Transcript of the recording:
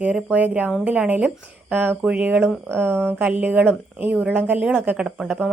കയറിപ്പോയ ഗ്രൗണ്ടിലാണേലും കുഴികളും കല്ലുകളും ഈ ഉരുളൻ കല്ലുകളൊക്കെ കിടപ്പുണ്ട്. അപ്പം.